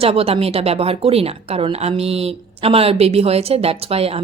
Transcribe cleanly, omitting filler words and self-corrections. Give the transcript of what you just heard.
যাবৎ আমি এটা ব্যবহার করি না, কারণ আমার বেবি হয়েছে, that's why.